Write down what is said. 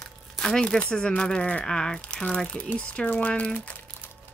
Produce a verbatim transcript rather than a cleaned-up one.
I think this is another uh, kind of like an Easter one.